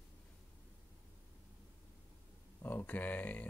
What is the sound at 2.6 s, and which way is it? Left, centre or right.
Speech, left.